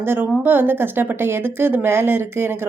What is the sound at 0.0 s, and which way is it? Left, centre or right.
Speech, right.